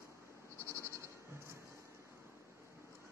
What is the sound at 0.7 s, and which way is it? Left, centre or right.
Sheep, right.